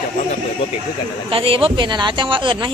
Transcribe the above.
เจ้าของก็เปิดบ่เป็นคือกันนั่นล่ะ ก็สิบ่เป็นอะไรจังว่าเอิ้นมา